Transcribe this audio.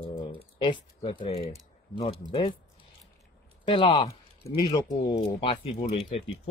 est către nord-vest, pe la mijlocul masivului Fetifo.